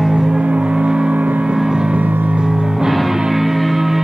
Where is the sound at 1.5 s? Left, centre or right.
Centre.